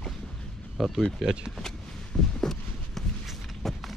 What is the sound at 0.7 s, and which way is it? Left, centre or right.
Speech, centre.